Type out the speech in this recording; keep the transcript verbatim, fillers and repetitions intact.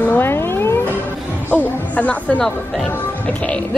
Way. Oh, and that's another thing. Okay.